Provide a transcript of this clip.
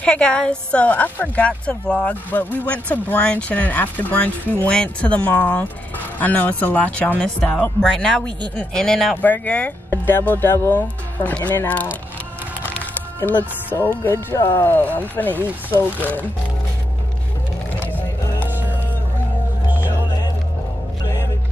Hey guys, so I forgot to vlog, but we went to brunch, and then after brunch we went to the mall. I know it's a lot y'all missed out. Right now we eating In-N-Out Burger, a double double from In-N-Out. It looks so good, y'all. I'm finna eat so good.